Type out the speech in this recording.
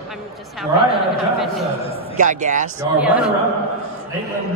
I'm just happy that it happened. Got gas? Yeah.